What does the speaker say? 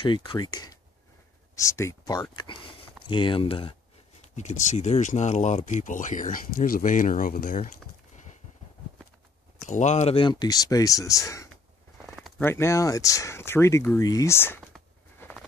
Cherry Creek State Park. And you can see there's not a lot of people here. There's a vanner over there. A lot of empty spaces. Right now it's 3 degrees.